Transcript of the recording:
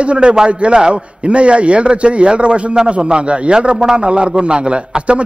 மனிதனுடைய வாழ்க்கையில இன்னையா 7.5 சனி 7.5 வருஷம் தானே சொன்னாங்க, 7.5 போனா நல்லா இருக்கும் நாங்களே. அஷ்டம.